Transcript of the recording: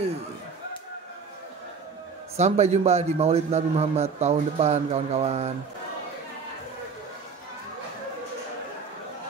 Sampai jumpa di Maulid Nabi Muhammad tahun depan, kawan-kawan.